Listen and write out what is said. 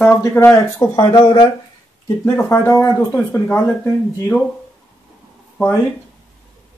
साफ दिख रहा है, एक्स को फायदा हो रहा है। कितने का फायदा हो रहा है दोस्तों, इसको निकाल लेते हैं। 0 5।